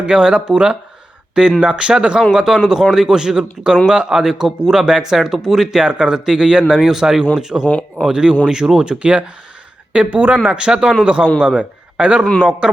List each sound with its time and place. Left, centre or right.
0.0 s speech: right
2.3 s a man's voice: centre